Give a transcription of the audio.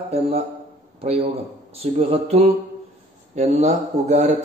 എന്ന പ്രയോഗം സിബ്ഗത്തുൻ എന്ന ഉകാരത്തിൽ.